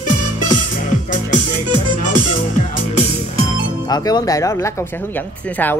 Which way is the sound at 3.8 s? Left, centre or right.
Centre.